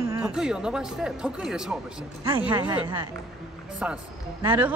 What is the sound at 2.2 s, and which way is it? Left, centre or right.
Wail, right.